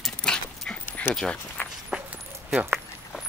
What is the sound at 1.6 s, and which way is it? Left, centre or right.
Walk, left.